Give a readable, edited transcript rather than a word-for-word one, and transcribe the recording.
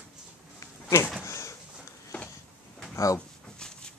Oh.